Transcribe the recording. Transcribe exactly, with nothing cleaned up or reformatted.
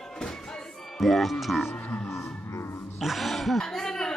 Work it.